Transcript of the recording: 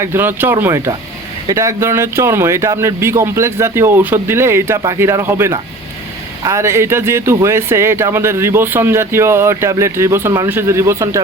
এক ধরনের চর্ম, এটা এক ধরনের চর্ম। এটা আপনার বি কমপ্লেক্স জাতীয় ঔষধ দিলে এটা পাখির আর হবে না। আর এটা যেহেতু হয়েছে, এটা আমাদের রিবোসন জাতীয় ট্যাবলেট, রিবোসন, মানুষের যে রিবোসন।